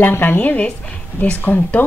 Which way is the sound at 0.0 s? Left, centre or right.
Left.